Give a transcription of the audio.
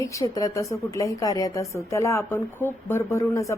क्षेत्रात असो, कुठल्याही कार्यात असो, त्याला आपण खूप भरभरून असा.